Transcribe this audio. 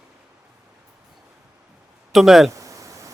Тунель.